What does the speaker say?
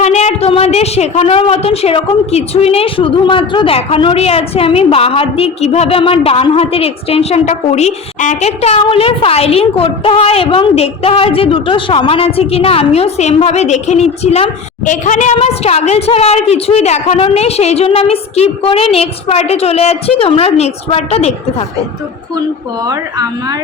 এখানে আর তোমাদের শেখানোর মতন সেরকম কিছুই নেই, শুধুমাত্র দেখানোরই আছে আমি বাঁ হাত দিয়ে কীভাবে আমার ডান হাতের এক্সটেনশনটা করি। এক একটা আঙুলের ফাইলিং করতে হয় এবং দেখতে হয় যে দুটো সমান আছে কিনা। আমিও সেমভাবে দেখে নিচ্ছিলাম। এখানে আমার স্ট্রাগল ছাড়া আর কিছুই দেখানোর নেই, সেই জন্য আমি স্কিপ করে নেক্সট পার্টে চলে যাচ্ছি। তোমরা নেক্সট পার্টটা দেখতে থাকো। এতক্ষণ পর আমার।